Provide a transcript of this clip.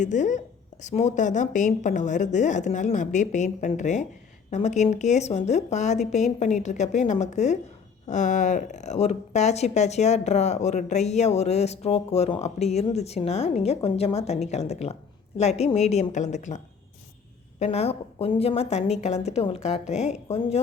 இது ஸ்மூத்தாக தான் பெயிண்ட் பண்ண வருது, அதனால நான் அப்படியே பெயிண்ட் பண்ணுறேன். நமக்கு இன்கேஸ் வந்து பாதி பெயிண்ட் பண்ணிகிட்ருக்கப்பே நமக்கு ஒரு பேட்சி பேட்சியாக ஒரு ட்ரையாக ஒரு ஸ்ட்ரோக் வரும். அப்படி இருந்துச்சுன்னா நீங்கள் கொஞ்சமாக தண்ணி கலந்துக்கலாம், இல்லாட்டி மீடியம் கலந்துக்கலாம். இப்போ நான் கொஞ்சமாக தண்ணி கலந்துட்டு உங்களுக்கு காட்டுறேன். கொஞ்சம்.